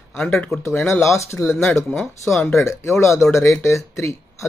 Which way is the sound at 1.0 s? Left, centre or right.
Left.